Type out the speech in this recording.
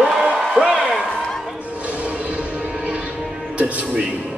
Deswegen.